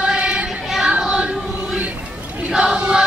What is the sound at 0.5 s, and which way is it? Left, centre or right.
Music, centre.